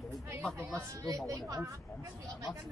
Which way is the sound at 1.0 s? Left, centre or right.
Right.